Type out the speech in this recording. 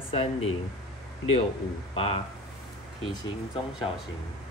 30658，体型中小型。